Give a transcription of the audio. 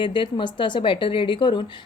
देत देत मस्त असं बॅटर रेडी करून.